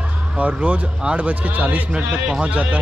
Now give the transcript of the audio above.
और रोज़ 8:40 में पहुंच जाता है।